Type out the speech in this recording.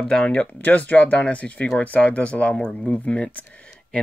Down, yep, just drop down SH Figuarts style. It does allow more movement.